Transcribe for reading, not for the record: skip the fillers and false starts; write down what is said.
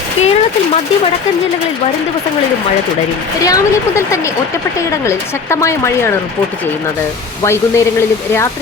കേരളത്തിൽ മധ്യ വടക്കൻ ജില്ലകളിൽ വരും ദിവസങ്ങളിലും മഴ തുടരും. രാവിലെ മുതൽ തന്നെ ഒറ്റപ്പെട്ടയിടങ്ങളിൽ ശക്തമായ മഴയാണ് റിപ്പോർട്ട് ചെയ്യുന്നത്. വൈകുന്നേരങ്ങളിലും രാത്രി.